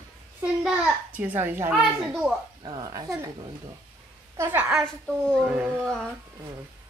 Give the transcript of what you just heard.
现在介绍一下。 20度。啊，20度的温度。这是20度。嗯。